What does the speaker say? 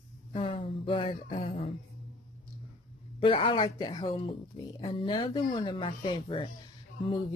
But I like that whole movie. Another one of my favorite movies.